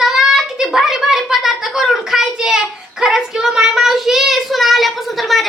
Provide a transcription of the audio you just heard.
किती भारी भारी पदार्थ करून खायचे. खरंच किंवा माय मावशी, सुना आल्यापासून तर माझ्या.